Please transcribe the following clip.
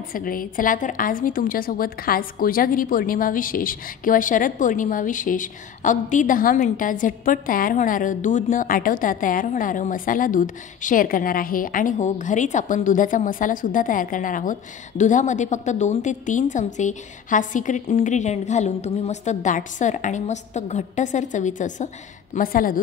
सगळे. चला तर आज मी तुमच्यासोबत खास कोजागिरी पौर्णिमा विशेष किंवा शरद पौर्णिमा विशेष अगदी 10 मिनिटात झटपट तयार होणारं, दूध न आटवता तयार होणारं मसाला दूध शेअर करणार आहे. आणि हो, घरीच आपण दुधाचा मसालासुद्धा तयार करणार आहोत. दुधामध्ये फक्त 2 ते 3 चमचे हा सिक्रेट इन्ग्रेडियंट घालून तुम्ही मस्त दाटसर आणि मस्त घट्टसर चवीचं असं मसाला दूध.